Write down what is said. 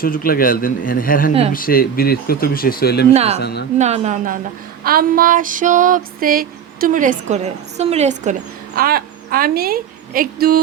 Çocukla geldin. Yani herhangi bir şey, biri kötü bir şey söylemiş mi না। sana? না না না না, আম্মা সব সেই তুমি রেস্ট করে, তুমি রেস্ট করে। আর আমি একটু।